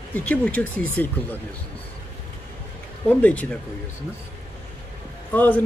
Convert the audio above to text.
2,5 cc kullanıyorsunuz. Onu da içine koyuyorsunuz. Ağzını